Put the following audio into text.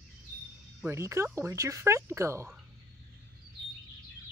Where'd he go? Where'd your friend go?